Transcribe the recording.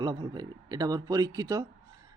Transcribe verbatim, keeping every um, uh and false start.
ফলাফল পাইবেন। এটা আমার পরীক্ষিত।